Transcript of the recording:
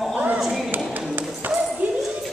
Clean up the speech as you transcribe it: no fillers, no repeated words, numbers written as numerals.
On the table.